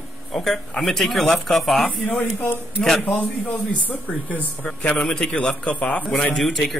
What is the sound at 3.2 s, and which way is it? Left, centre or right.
Speech, left.